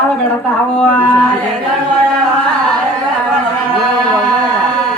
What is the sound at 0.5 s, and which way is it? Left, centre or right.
Speech, left.